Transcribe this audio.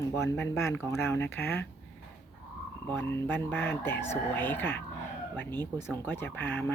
บอนบ้านๆของเรานะคะ บอนบ้านๆแต่สวยค่ะ วันนี้ครูส่งก็จะพามา